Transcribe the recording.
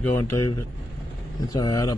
Going to, but it's all right. I